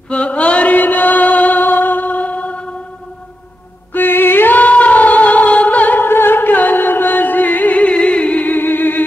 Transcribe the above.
فأرنا قيامتك المجيدة.